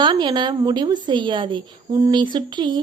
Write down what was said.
என முடிவு செய்யாதே. உன்னை சுற்றி.